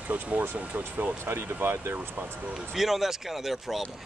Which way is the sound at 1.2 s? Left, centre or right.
Right.